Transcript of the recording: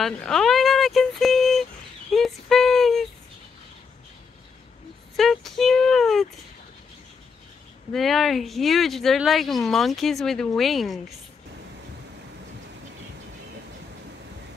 Oh my god, I can see his face. So cute. They are huge. They're like monkeys with wings.